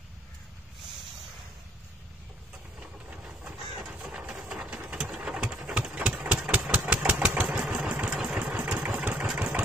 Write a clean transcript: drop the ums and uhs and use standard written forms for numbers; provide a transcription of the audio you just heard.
(no speech)